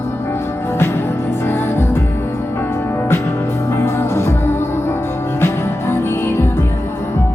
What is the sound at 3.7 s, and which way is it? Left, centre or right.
Music, left.